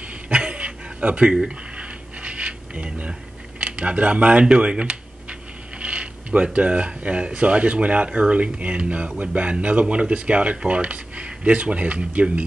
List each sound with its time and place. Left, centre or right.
0.3 s a sound: right
5.8 s mechanisms: right
7.0 s speech: right